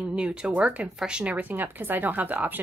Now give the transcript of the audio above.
New to work and freshen everything up because I don't have the option.